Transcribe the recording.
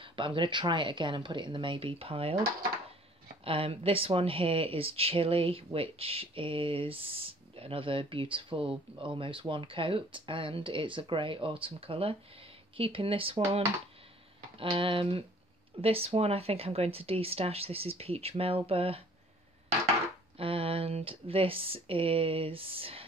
But I'm going to try it again and put it in the maybe pile. This one here is Chili, which is another beautiful almost one coat, and it's a grey autumn colour. Keeping this one. This one I think I'm going to destash. This is Peach Melba. And this is